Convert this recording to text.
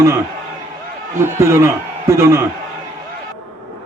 উত্তেজনা, উত্তেজনা।